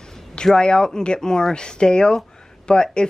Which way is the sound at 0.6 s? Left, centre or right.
Left.